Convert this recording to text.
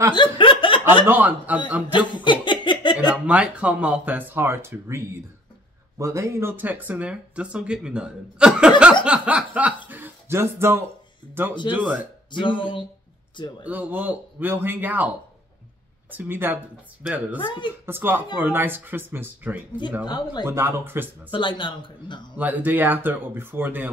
I know I'm difficult, and I might come off as hard to read. But there ain't no text in there. Just don't get me nothing. Just don't do it. Don't do it. We'll hang out. To me, that's better. Let's go out for a nice Christmas drink, you know? But not on Christmas. But like not on Christmas, no. Like the day after or before then.